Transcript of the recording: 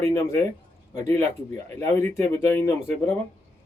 ઇનામ છે 2.5 લાખ રૂપિયા. એટલે આવી રીતે બધા ઇનામ છે, બરાબર.